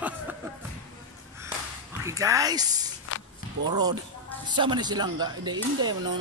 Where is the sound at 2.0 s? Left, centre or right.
Centre.